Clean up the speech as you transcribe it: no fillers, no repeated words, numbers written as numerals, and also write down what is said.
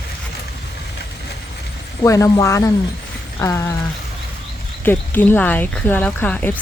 กล้วยน้ำว้านั่น เก็บกินหลายเครือแล้วค่ะ